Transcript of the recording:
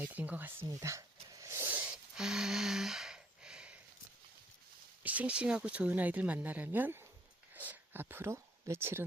아이들인 것 같습니다. 아, 싱싱하고 좋은 아이들 만나려면 앞으로 며칠은.